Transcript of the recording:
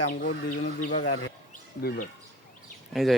আমগো দুজনে দুই ভাগ আর দুই ভাগ। এই যে।